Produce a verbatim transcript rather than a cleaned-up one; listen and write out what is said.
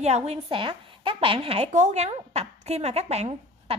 Giờ Quyên sẽ, các bạn hãy cố gắng tập khi mà các bạn tập.